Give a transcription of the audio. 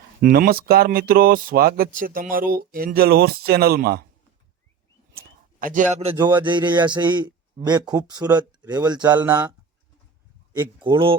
નમસ્કાર મિત્રો, સ્વાગત છે તમારું એન્જલ હોર્સ ચેનલમાં. આજે આપણે જોવા જઈ રહ્યા છીએ બે ખૂબસૂરત રેવલ ચાલના, એક ઘોડો.